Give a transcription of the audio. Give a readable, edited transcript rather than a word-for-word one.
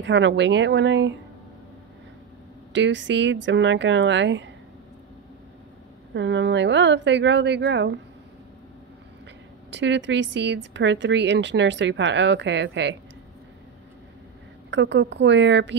Kind of wing it when I do seeds, I'm not gonna lie. And I'm like, well, if they grow, they grow. 2 to 3 seeds per 3-inch nursery pot. Oh, okay, okay. Coco coir,